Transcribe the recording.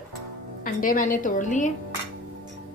अंडे मैंने तोड़ लिए।